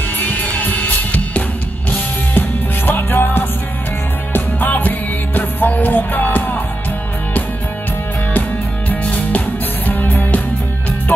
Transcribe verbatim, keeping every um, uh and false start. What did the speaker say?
Už padá stín a vítr fouká.